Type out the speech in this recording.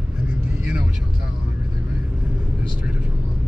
I mean, you know which hotel and everything, right? There's three different ones.